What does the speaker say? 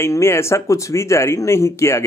में ऐसा कुछ भी जारी नहीं किया गया।